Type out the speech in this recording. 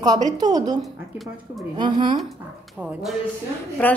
Cobre tudo. Aqui pode cobrir, né? Uhum, pode.